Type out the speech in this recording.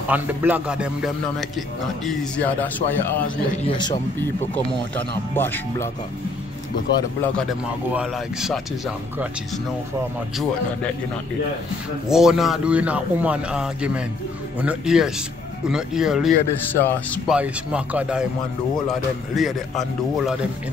And the blogger them no make it no easier. That's why you always hear some people come out and a bash blogger. Because the blogger them a go like satties and crutches. No form of joke no that in it. What not doing a woman argument. When you hear Lady Saw, Spice, Macka Diamond, the whole of them lady and the whole of them in.